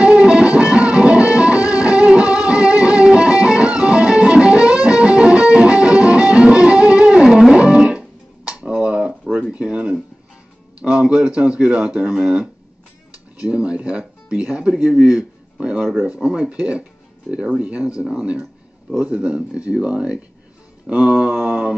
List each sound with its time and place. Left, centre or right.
0.0 s music: centre
7.5 s guitar: right
9.5 s a sound: right
10.8 s speech: centre
13.5 s a man's voice: right
15.8 s speech: centre
16.1 s speech: centre